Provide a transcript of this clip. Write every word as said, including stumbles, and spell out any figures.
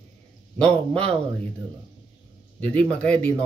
Normal gitu loh. Jadi makanya di.